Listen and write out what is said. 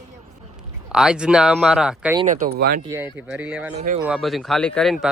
આજના અમારા કહીને તો વાંઢી અહીંથી ભરી લેવાનું છે. હું આ બધું ખાલી કરીને.